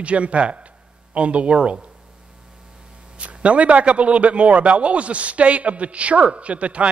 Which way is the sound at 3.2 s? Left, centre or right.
Right.